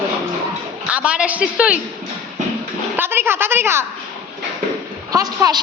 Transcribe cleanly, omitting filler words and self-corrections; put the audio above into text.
আবার এসছিস তুই? তাড়াতাড়ি খা, তাড়াতাড়ি খা, ফাস্ট ফাস্ট।